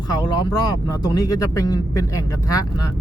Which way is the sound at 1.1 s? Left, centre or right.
Centre.